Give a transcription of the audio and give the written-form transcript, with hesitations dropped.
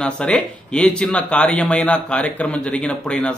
సరే, ఏ చిన్న కార్యమైన కార్యక్రమం జరిగినప్పుడైనా.